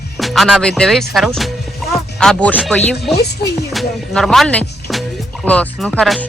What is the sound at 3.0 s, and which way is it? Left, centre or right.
Speech, left.